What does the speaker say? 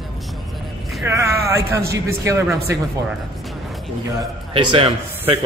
Icon's Jeep is killer, but I'm sticking with 4Runner. What we got? Hey Sam, pick one.